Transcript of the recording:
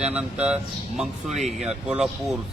त्यानंतर मंगसुळी, कोल्हापूर.